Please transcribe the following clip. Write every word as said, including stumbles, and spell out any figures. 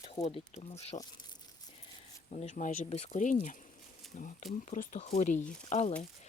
Відходить, тому що вони ж майже без коріння, ну, тому просто хворіє. Але